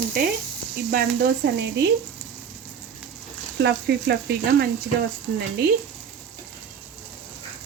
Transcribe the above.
అంటే ఈ బందోస్ అనేది ఫ్లఫీగా మంచిగా వస్తుందండి.